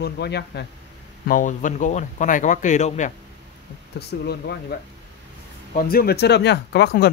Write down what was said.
Luôn các bác nhá. Này, màu vân gỗ này, con này các bác kề đâu cũng đẹp. Thực sự luôn các bác như vậy. Còn riêng về chất âm nhá, các bác không cần.